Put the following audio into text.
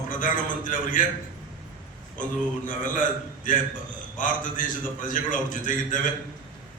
ಪ್ರಧಾನಮಂತ್ರಿ ಅವರಿಗೆ ಒಂದು ನಾವೆಲ್ಲ ಭಾರತ ದೇಶದ ಪ್ರಜೆಗಳು ಅವ್ರ ಜೊತೆಗಿದ್ದೇವೆ.